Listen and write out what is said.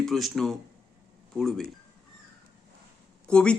প্রশ্ন পড়বে। কবি।